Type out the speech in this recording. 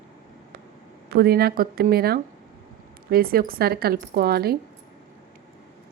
పుదీనా, కొత్తిమీర వేసి ఒకసారి కలుపుకోవాలి.